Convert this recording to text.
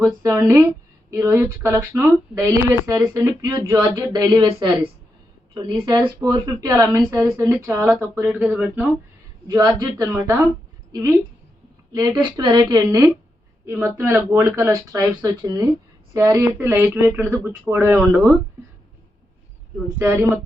వచ్చామండి. ఈ రోజు వచ్చే collection daily wear saris అండి. Pure georgette daily wear saris. చూడండి, ఈ శారీస్ 450 అలా అమ్మిన శారీస్ అండి. చాలా తక్కువ రేటుకి అయితే పెట్టినాం. జార్జెట్ అనమాట. ఇవి లేటెస్ట్ వెరైటీ అండి. ఈ మొత్తం ఇలా gold colour stripes వచ్చింది. శారీ అయితే లైట్ వెయిట్ ఉండదు, గుచ్చుకోవడమే ఉండవు. శారీ మొత్తం.